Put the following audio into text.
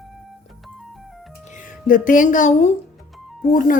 இந்த தேங்காவும் பூர்ணம்.